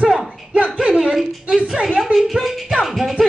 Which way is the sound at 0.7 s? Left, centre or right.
Right.